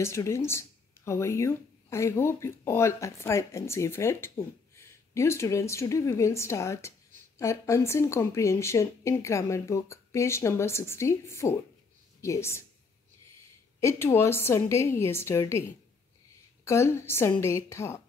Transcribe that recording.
Students, how are you? I hope you all are fine and safe at home. Dear students, today we will start our unseen comprehension in grammar book, page number 64. Yes. It was Sunday yesterday. कल Sunday था।